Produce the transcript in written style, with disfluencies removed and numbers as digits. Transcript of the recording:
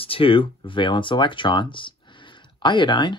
2 valence electrons. Iodine.